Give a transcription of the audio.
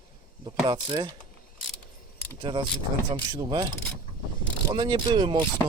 Do pracy. I teraz wykręcam śrubę. One nie były mocno.